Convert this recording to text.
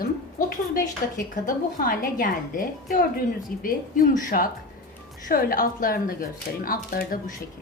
35 dakikada bu hale geldi. Gördüğünüz gibi yumuşak. Şöyle altlarını da göstereyim. Altları da bu şekilde.